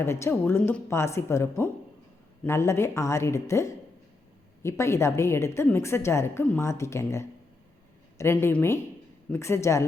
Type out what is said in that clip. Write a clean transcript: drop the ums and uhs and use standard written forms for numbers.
வச்ச உளுந்தும் பாசிப்பருப்பும் நல்லாவே ஆறிடுத்து. இப்போ இதை அப்படியே எடுத்து மிக்சர் ஜாருக்கு மாற்றிக்கங்க. ரெண்டையுமே மிக்சர் ஜாரில்.